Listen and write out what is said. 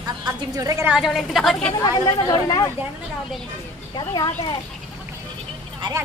अब जिम छोड़ रहे, कह रहे आ जाओ लेने दावत के। थोड़ी ना। क्या तो यहाँ पे है। अरे।